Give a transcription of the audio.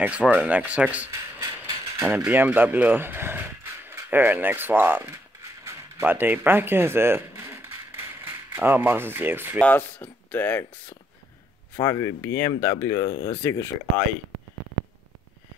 X4 and X6 and a BMW and X1. But the back is a Mazda CX-3 plus the X5 BMW 6i.